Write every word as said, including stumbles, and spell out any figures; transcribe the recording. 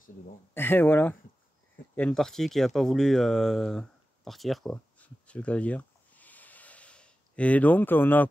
Et voilà. Il y a une partie qui n'a pas voulu euh, partir, quoi. C'est le cas de dire. Et donc on a